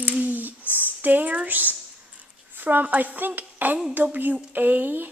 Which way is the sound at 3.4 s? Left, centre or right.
Right.